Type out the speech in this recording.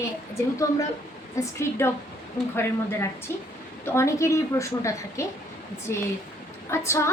যেহেতু আমরা street dog ঘরের মধ্যে রাখছি, তো অনেকেরই এই প্রশ্নটা থাকে যে আচ্ছা।